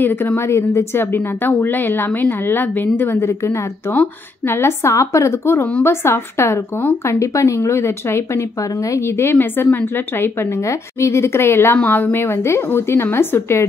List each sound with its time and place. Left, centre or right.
0.0 s a woman's voice: left
3.9 s a woman's voice: left
4.6 s a woman's voice: left